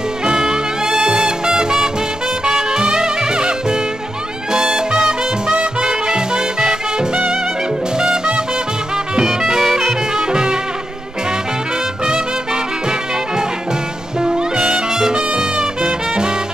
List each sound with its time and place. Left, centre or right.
0.2 s music: right
9.2 s music: centre
10.1 s music: right
12.0 s music: right